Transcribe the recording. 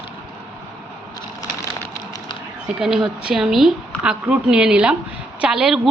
এখানে হচ্ছে আমি আখরুট নিয়ে নিলাম। চালের।